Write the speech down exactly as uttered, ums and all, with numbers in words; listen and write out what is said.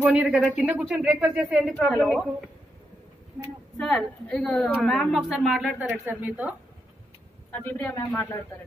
పోనీరు కదా, కింద కూర్చొని బ్రేక్ఫాస్ట్ చేస్తే ఏంది ప్రాబ్లం మీకు? సార్, ఇక మ్యామ్ ఒకసారి మాట్లాడతారట సార్ మీతో. అఖిలప్రియ మ్యామ్ మాట్లాడతారట.